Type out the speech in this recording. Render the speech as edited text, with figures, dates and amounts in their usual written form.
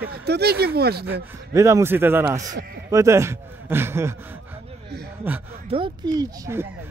To není možné. Vy tam musíte za nás. Pojďte. Do píči.